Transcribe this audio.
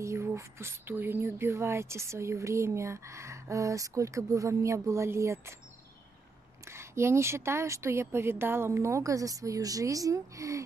Его впустую, не убивайте свое время, сколько бы вам ни было лет. Я не считаю, что я повидала много за свою жизнь.